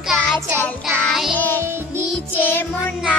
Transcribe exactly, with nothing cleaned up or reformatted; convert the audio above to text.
का चलता है, नीचे मुन्ना।